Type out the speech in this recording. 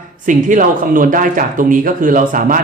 สิ่งที่เราคำนวณได้จากตรงนี้ก็คือเราสามารถ